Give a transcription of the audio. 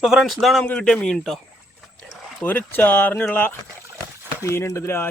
അപ്പോൾ ഫ്രണ്ട്സ്, ഇതാണ് നമുക്ക് കിട്ടിയ മീൻ കേട്ടോ. ഒരു ചാറിനുള്ള മീനുണ്ട് ഇതിൽ.